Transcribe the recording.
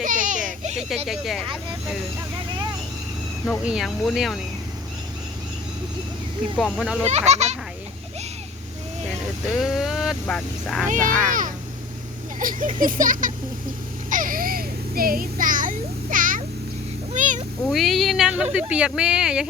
แจกแจกแจกแจกแจกแจกเออ นกอีหยังบูแนวนี่ พี่ป้อมเพิ่นเอารถไถมาไถ แฟนเออเติร์ดบาดนี้สะอาดสะอ้าง 1 2 3วิ่ง อุ้ยยิ่งนั่นมันสิเปียกแม่อย่า